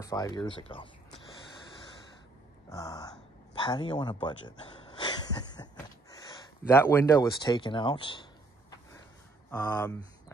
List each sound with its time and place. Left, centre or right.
0.0 s speech: centre
2.7 s speech: centre
6.7 s speech: centre